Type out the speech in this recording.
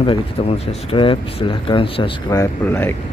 Bagi kita mau subscribe, silahkan subscribe, like,